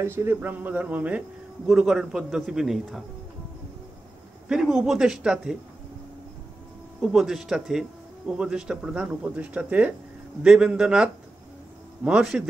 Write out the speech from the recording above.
इसीलिए ब्रह्म धर्म में गुरुकरण पद्धति भी नहीं था। फिर भी उपदेष्टा थे, उपदेष्टा प्रधान उपदेष्टा थे देवेंद्रनाथ, महर्षि।